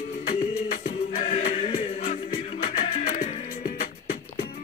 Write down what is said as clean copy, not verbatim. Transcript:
This way.